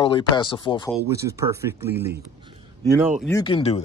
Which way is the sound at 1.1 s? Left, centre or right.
Centre.